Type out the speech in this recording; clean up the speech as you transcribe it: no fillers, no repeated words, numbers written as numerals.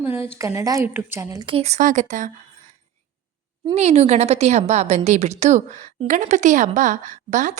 Manoj Kannada YouTube ಚಾನಲ್ಗೆ ಸ್ವಾಗತ. ಇನ್ನೇನು ಗಣಪತಿ ಹಬ್ಬ ಬಂದೇ ಬಿಡ್ತು. ಗಣಪತಿ ಹಬ್ಬ.